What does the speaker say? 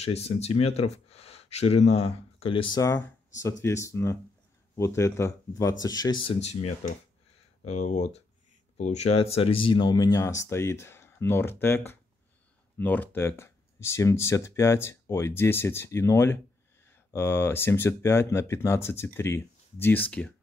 6 сантиметров. Ширина колеса, соответственно, вот это 26 сантиметров. Вот. Получается, резина у меня стоит Nortec 75, ой, 10,0, 75 на 15,3. Диски.